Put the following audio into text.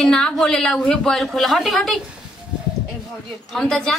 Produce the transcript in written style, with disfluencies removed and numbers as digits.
ना बोलेला उहे बैल खोला। हटी हटी। ए भौजी। हम त जान।